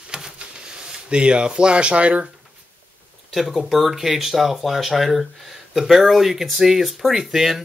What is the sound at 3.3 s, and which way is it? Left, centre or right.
Speech, centre.